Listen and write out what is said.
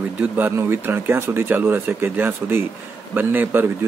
વિદ્યુત ભારનું વિતરણ ક્યાં સુધી ચાલુ રહેશે? કે જ્યાં સુધી બંને પર વિદ્યુત.